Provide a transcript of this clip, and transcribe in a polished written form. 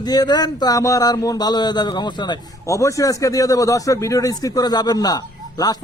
দিয়ে দেন তো আমার আর মন ভালো হয়ে যাবে, সমস্যা নাই। অবশ্যই আজকে দিয়ে দেবো। দর্শক, ভিডিওটা স্কিপ করে যাবেন না, লাস্ট।